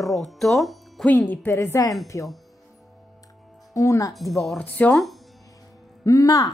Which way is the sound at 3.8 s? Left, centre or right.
Left.